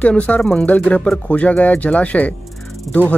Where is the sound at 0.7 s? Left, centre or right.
Left.